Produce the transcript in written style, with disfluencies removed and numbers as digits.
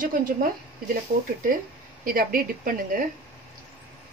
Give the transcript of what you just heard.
கொஞ்சம் கொஞ்சமாக இதில் போட்டுட்டு இதை அப்படியே டிப் பண்ணுங்க.